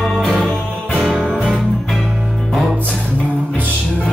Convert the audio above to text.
Ocknąć się.